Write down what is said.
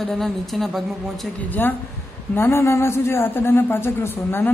આંતરડાના નીચેના ભાગમાં પહોંચે કે જ્યાં નાના નાના શું છે, આંતરડાના પાચક રસો નાના.